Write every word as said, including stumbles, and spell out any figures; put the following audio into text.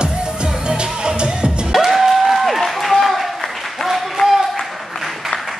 Help him up! Help him up!